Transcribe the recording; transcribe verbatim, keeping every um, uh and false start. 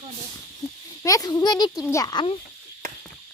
แม่ถุงเงินได้กินอย่าง